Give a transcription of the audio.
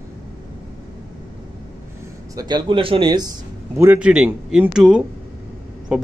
So the calculation is burette reading into, for